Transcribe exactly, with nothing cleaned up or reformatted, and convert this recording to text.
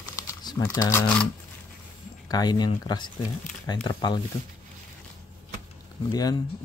Semacam kain yang keras itu ya, kain terpal gitu. Kemudian.